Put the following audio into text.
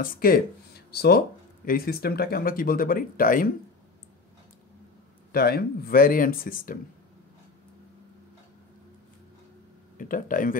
K. So এই সিস্টেমটাকে আমরা কি বলতে পারি? Time variant system. এটা টাইম।